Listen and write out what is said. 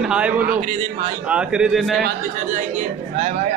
हाय बोलो। आखिरी दिन भाई, आखिरी दिन है, बाद बिछड़ जाएंगे। Bye bye.